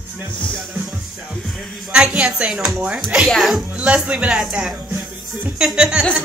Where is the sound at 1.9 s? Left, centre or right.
Centre.